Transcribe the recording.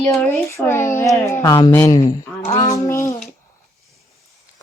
Glory forever. Amen. Amen.